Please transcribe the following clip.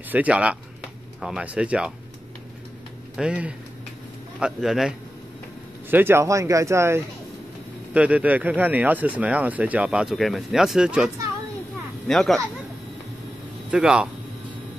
水饺啦，好，买水饺。哎，啊，人呢？水饺的话应该在，对对对，看看你要吃什么样的水饺，把它煮给你们。你要吃韭，你要搞这个哦。